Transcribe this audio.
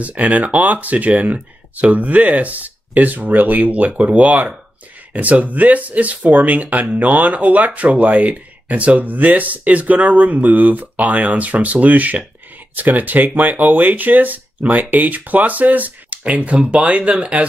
And an oxygen. So this is really liquid water. And so this is forming a nonelectrolyte. And so this is going to remove ions from solution. It's going to take my OHs, my H pluses, and combine them as